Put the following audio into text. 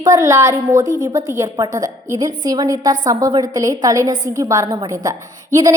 Tipper lorry மோதி விபத்து ஏற்பட்டது. இதில் சிவனித்தார் சம்பவ இடத்திலே தலைநசுங்கி மரணமடைந்தார். இதனை